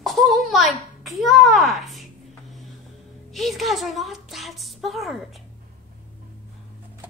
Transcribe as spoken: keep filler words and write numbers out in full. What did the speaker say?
Oh my gosh! These guys are not that smart.